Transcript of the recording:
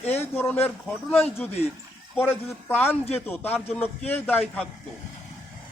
এই ধরনের ঘটনায় যদি পরে যদি প্রাণ যেত, তার জন্য কে দায়ী থাকতো?